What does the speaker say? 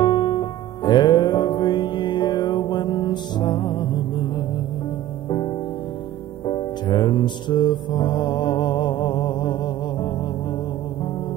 Every year when summer turns to fall.